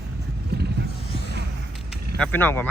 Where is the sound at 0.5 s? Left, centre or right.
Right.